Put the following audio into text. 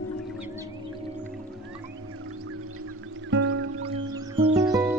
(no speech)